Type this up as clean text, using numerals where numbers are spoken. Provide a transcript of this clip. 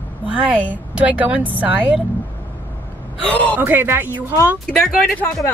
Why? Do I go inside? Okay, that U-Haul, they're going to Taco Bell.